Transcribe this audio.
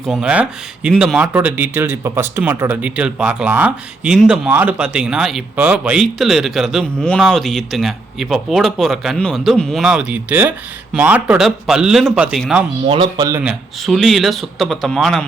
இந்த மாட்டோட டீட்டெயில்ஸ் இப்போ ஃபஸ்ட்டு மாட்டோட டீட்டெயில் பார்க்கலாம். இந்த மாடு பார்த்தீங்கன்னா இப்போ வயிற்றுல இருக்கிறது மூணாவது ஈத்துங்க. இப்போ போட போகிற கன்று வந்து மூணாவது ஈத்து. மாட்டோட பல்லுன்னு பார்த்தீங்கன்னா முளை பல்லுங்க. சுழியில் சுத்தபத்தமான.